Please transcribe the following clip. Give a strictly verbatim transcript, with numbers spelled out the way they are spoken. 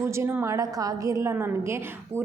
ಪೂಜೆನೂ ಮಾಡೋಕ್ಕಾಗಿರಲ್ಲ ನನಗೆ.